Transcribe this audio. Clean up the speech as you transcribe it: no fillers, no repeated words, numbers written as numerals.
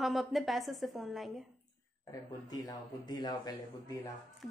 हम अपने पैसे से फोन लाएंगे। अरे बुद्धि लाओ, बुद्धि लाओ, पहले बुद्धि लाओ।